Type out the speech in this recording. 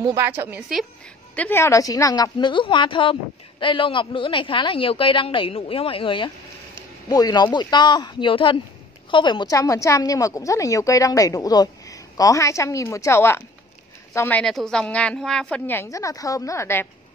Mua 3 chậu miễn ship. Tiếp theo đó chính là ngọc nữ hoa thơm. Đây lô ngọc nữ này khá là nhiều cây đang đẩy nụ nhá mọi người nhá. Bụi nó bụi to, nhiều thân. Không phải 100% nhưng mà cũng rất là nhiều cây đang đẩy nụ rồi. Có 200.000 một chậu ạ. Dòng này là thuộc dòng ngàn hoa phân nhánh, rất là thơm, rất là đẹp.